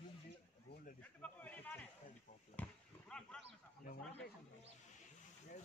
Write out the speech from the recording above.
கோல் அடிச்சுட்டு.